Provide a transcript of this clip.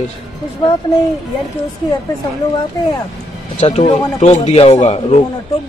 कुछ बात नहीं, यानी कि उसके घर पे सब लोग आते हैं आप। अच्छा, तो टोक दिया होगा, रोक। टोक।